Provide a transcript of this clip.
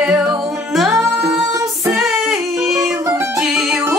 Eu não sei iludir.